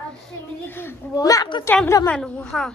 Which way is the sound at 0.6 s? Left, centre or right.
Centre.